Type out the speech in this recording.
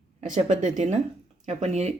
अशा पद्धतीनं आपण हे.